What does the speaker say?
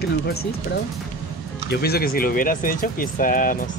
Que a lo mejor sí, pero... Yo pienso que si lo hubieras hecho, quizá, no sé.